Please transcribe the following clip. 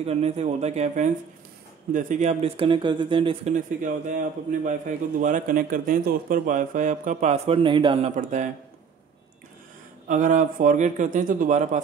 करने से होता क्या है फ्रेंड्स, जैसे कि आप डिस्कनेक्ट कर देते हैं, डिस्कनेक्ट से क्या होता है, आप अपने वाईफाई को दोबारा कनेक्ट करते हैं तो उस पर वाईफाई आपका पासवर्ड नहीं डालना पड़ता है। अगर आप फॉरगेट करते हैं तो दोबारा पासवर्ड।